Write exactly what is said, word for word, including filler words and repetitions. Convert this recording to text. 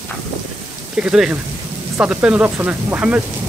Kijk het regenen. Er staat de pen erop van uh, Mohammed.